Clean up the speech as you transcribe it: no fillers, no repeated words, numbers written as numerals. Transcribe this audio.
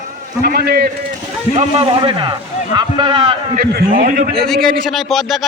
আমাদের সম্ভব হবে না, আপনারা একটু সহযোগিতা। এদিকে নিশানায় পথ দেখা।